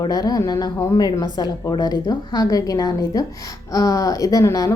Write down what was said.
ನನ್ನ home made masala powder ಇದು. ಹಾಗಾಗಿ ನಾನು ಇದನ್ನು ನಾನು.